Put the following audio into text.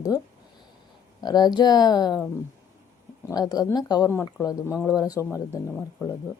ರಜಾ ಅದನ್ನ ಕವರ್ ಮಾಡ್ಕೊಳ್ಳೋದು, ಮಂಗಳವಾರ ಸೋಮವಾರದನ್ನು ಮಾಡ್ಕೊಳ್ಳೋದು.